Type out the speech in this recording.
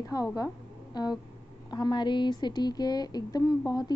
देखा होगा हमारी सिटी के एकदम बहुत ही।